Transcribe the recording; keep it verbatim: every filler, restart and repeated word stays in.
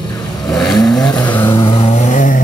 (no speech)